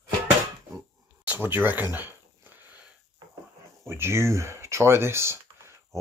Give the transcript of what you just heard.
So what do you reckon? Would you try this?